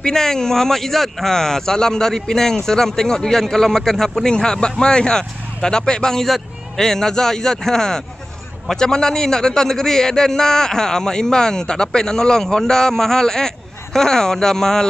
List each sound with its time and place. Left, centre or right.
0.0 s speech: centre